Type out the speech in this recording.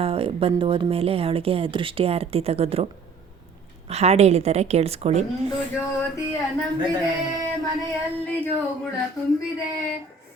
ಬಂದು ಹೋದ್ಮೇಲೆ ಅವಳಿಗೆ ದೃಷ್ಟಿ ಆರತಿ ತೆಗೆದ್ರು. ಹಾಡು ಹೇಳಿದ್ದಾರೆ, ಕೇಳಿಸ್ಕೊಳ್ಳಿ. ಒಂದು ಜ್ಯೋತಿಯ ನಂಬಿದೆ, ಮನೆಯಲ್ಲಿ ಜೋಗುಳ ತುಂಬಿದೆ.